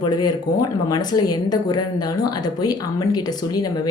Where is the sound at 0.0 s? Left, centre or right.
Centre.